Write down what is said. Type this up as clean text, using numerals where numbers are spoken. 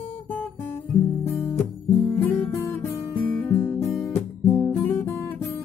(no speech)